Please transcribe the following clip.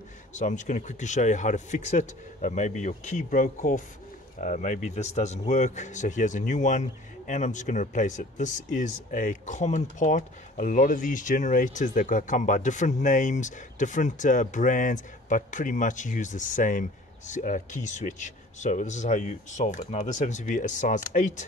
So I'm just going to quickly show you how to fix it. Maybe your key broke off, maybe this doesn't work. So here's a new one, and I'm just going to replace it. This is a common part. A lot of these generators, they come by different names, different brands, but pretty much use the same key switch. So this is how you solve it. Now this happens to be a size 8.